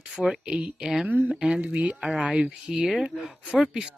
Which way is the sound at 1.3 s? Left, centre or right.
Centre.